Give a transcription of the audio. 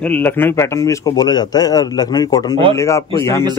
Lucknowi pattern भी इसको बोला जाता है और लखनवी कॉटन भी मिलेगा आपको। यहाँ मिल।